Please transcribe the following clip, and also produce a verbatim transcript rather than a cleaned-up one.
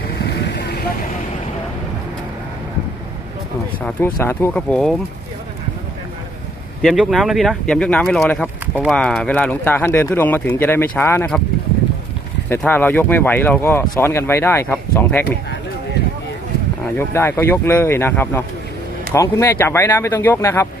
อ่าสาธุสาธุครับผม เตรียมยกน้ำนะพี่นะเตรียมยกน้ำไว้รอเลยครับเพราะว่าเวลาหลวงตาท่านเดินธุดงค์มาถึงจะได้ไม่ช้านะครับ แต่ถ้าเรายกไม่ไหวเราก็ซ้อนกันไว้ได้ครับสองแพ็คนี่ อ่ายกได้ก็ยกเลยนะครับเนาะ ของคุณแม่จับไว้นะไม่ต้องยกนะครับ